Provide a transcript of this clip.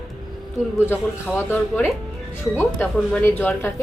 তুলবো যখন খাওয়া দাওয়ার পরে শুবো, তখন মানে জলটাকে।